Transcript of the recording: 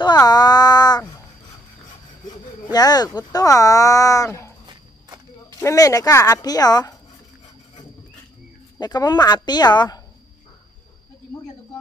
Tua nhớ của tua mẹ mẹ này có áp pí ờ này có mama áp pí ờ.